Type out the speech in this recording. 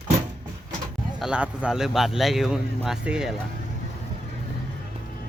चला, आता चाललोय बादल्या घेऊन मासे घ्यायला.